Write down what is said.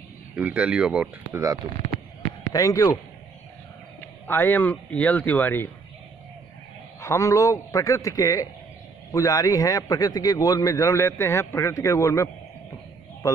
He will tell you about the Datun. Thank you. I am L Tiwari. हम लोग प्रकृति के पुजारी हैं, प्रकृति के गोद में जन्म लेते हैं, प्रकृति के गोद में।